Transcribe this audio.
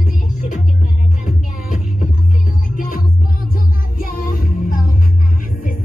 쉽게 말하자면 I feel like I was born to love ya. Oh, I.